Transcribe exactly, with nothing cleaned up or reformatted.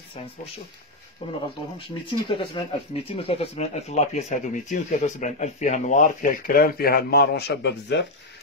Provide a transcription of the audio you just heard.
نصبر شوف وما نغلطوهمش. ميتين وثلاثة وسبعين ألف، ميتين وثلاثة وسبعين ألف la pièce هادو، ميتين وثلاثة وسبعين ألف. فيها noir، فيها الكريم، فيها ال marron، شابه بزاف.